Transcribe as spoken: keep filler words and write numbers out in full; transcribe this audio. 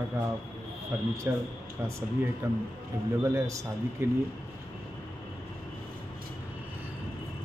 का फर्नीचर का सभी आइटम अवेलेबल है शादी के लिए।